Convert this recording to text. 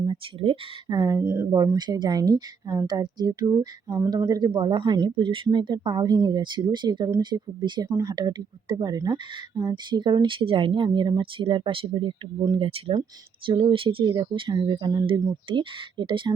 আমার ছেলে, বড়মশাই যায়নি। তার যেহেতু তোমাদেরকে বলা হয়নি, পুজোর সময় তার পা ভেঙে গেছিলো, সেই কারণে সে খুব বেশি এখন হাঁটাহাঁটি করতে পারে না, সেই কারণে সে যায়নি। আমি আর আমার ছেলে আর পাশের বাড়ি একটা বোন গেছিলাম। চলেও এসেছি। এই দেখো স্বামী বিবেকানন্দের মূর্তি। এটা।